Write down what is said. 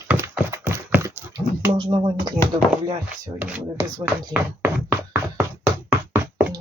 Можна ванілін додати. Сьогодні буде без ваніліну.